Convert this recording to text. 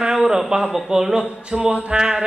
របស់បុគ្គលនោះឈ្មោះថា